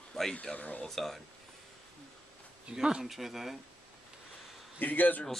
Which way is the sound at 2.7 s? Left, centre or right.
Centre.